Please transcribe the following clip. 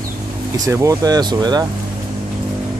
Y se bota eso, ¿verdad?